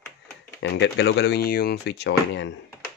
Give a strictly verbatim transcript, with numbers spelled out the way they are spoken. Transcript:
Yan, galaw-galawin nyo yung switch, okay na yan.